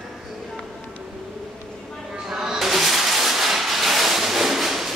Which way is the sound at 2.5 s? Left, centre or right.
Centre.